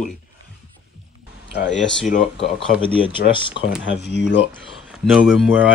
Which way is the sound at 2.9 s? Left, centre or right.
Centre.